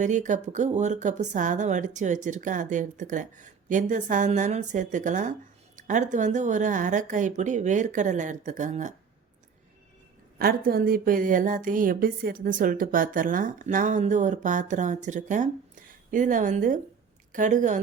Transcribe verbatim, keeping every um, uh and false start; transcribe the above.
பெரிய கப்புக்கு ஒரு கப்பு சாதம் வடித்து வச்சுருக்கேன், அதை எடுத்துக்கிறேன். எந்த சாதம் தானும் சேர்த்துக்கலாம். அடுத்து வந்து ஒரு அரை கைப்பிடி வேர்க்கடலை எடுத்துக்கோங்க. அடுத்து வந்து இப்போ இது எல்லாத்தையும் எப்படி செய்கிறதுன்னு சொல்லிட்டு பார்த்துடலாம். நான் வந்து ஒரு பாத்திரம் வச்சுருக்கேன். இதில் வந்து கடுகை வந்து.